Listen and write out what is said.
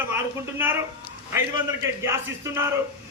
వాడుకుంటున్నారు. 500కే గ్యాస్ ఇస్తున్నారు.